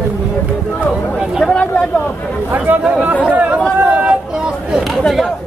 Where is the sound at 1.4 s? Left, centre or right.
Centre.